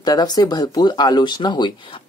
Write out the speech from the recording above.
तरफ से भरपूर आलोचना हुई।